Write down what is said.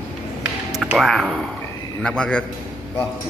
Wow, enak banget. Wah.